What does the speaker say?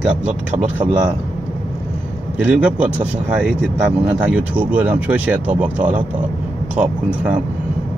กับรถขับรถขับลา อย่าลืมครับกด subscribe ติดตามผลงานทาง YouTube ด้วยนะครับช่วยแชร์ต่อบอกต่อเล่าต่อขอบคุณครับ